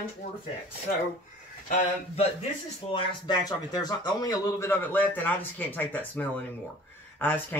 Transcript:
Effect. So, but this is the last batch of it. There's only a little bit of it left, and I just can't take that smell anymore. I just can't.